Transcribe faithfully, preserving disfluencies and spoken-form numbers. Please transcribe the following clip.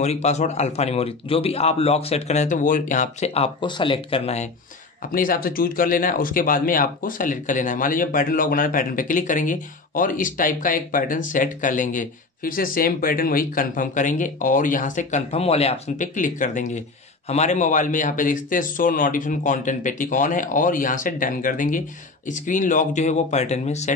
Password, alpha numeric, जो भी आप लॉक सेट करना चाहते हो वो यहाँ से आपको सेलेक्ट करना है, अपने हिसाब से चूज कर लेना है। उसके बाद में आपको सेलेक्ट कर लेना है। मान लीजिए पैटर्न लॉक बनाना, पैटर्न पे क्लिक करेंगे और इस टाइप का एक पैटर्न सेट कर लेंगे। फिर से सेम पैटर्न वही कंफर्म करेंगे और यहाँ से कंफर्म वाले ऑप्शन पे क्लिक कर देंगे। हमारे मोबाइल में यहाँ पे देखते हैं show notification content पे टिक ऑन है और यहाँ से डन कर देंगे। स्क्रीन लॉक जो है वो पैटर्न में सेट।